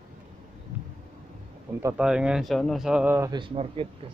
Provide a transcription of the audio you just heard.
Punta tayo ngayon sa fish market.